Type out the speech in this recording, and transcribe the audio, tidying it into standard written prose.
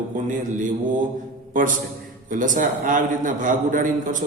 લોકોને લેવો પડશે. તો લસા આવી રીતના ભાગ ઉડાડીને કરશો.